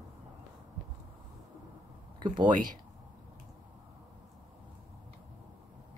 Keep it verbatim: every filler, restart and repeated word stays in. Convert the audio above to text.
Good boy.